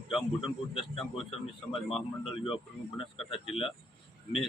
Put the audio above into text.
ગામ બુઢણપુર, દશનામ ગોસ્વામી સમાજ મહામંડળ યુવા પ્રમુખ, બનાસકાંઠા જિલ્લા. મેં.